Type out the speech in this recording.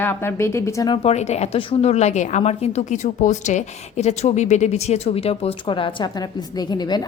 আপনার বেডে বিছানোর পর এটা এত সুন্দর লাগে। আমার কিন্তু কিছু পোস্টে এটা ছবি বেডে বিছিয়ে ছবিটাও পোস্ট করা আছে, আপনারা প্লিজ দেখে নেবেন।